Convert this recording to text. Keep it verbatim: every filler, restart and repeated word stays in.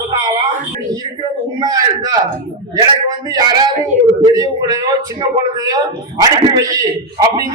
சொன்னாலாம், நீ இருக்கிறது உண்மையா இருந்தா எனக்கு வந்து யாராவது ஒரு பெரியவங்களையோ சின்ன குழந்தையோ அனுப்பி வை அப்படின்னு.